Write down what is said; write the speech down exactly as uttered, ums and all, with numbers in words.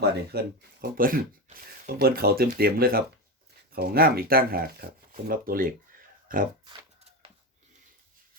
บัดนี้เพิ่นของเพิ่น ของเพิ่นเขาเต็มๆเลยครับ เขางามอีกต่างหากครับสำหรับตัวเลขครับ